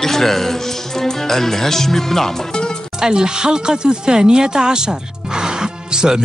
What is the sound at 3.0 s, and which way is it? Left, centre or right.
Speech, centre.